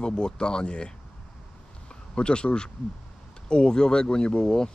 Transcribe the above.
Było tanie. Chociaż to już ołowiowego nie było.